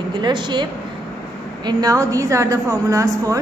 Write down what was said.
Angular shape. And now these are the formulas for